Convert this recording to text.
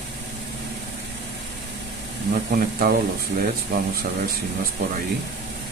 No he conectado los LEDs, vamos a ver si no es por ahí.